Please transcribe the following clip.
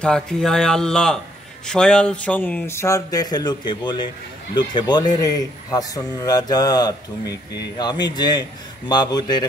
থাকিয়ায় আল্লাহ সয়াল সংসার দেখে লোকে বলে, লোকে বলে রে হাসন রাজা তুমি কি? আমি যে মাবুদের।